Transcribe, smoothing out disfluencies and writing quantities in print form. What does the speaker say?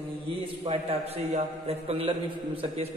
ये square type से या रेक्टेंगुलर भी सरफेस।